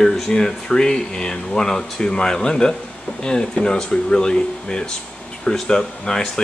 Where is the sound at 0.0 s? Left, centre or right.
Centre.